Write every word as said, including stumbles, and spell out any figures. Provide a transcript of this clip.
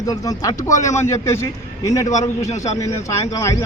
దొరుకుతాం, తట్టుకోలేమని చెప్పేసి నిన్నటి వరకు చూసినాం సార్. నిన్న సాయంత్రం ఐదు.